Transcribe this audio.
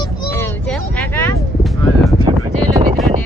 એવું છે એમ કાકા? જોઈ લો મિત્રો.